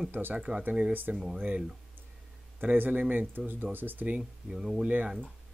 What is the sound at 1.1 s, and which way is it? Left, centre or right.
Speech, right.